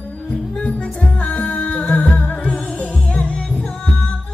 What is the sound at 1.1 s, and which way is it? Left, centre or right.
Music, left.